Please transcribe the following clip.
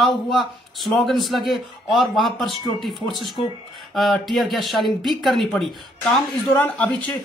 हुआ, स्लोगन्स लगे और वहां पर सिक्योरिटी फोर्सेस को tear gas shelling भी करनी पड़ी। ताहम इस दौरान अभी।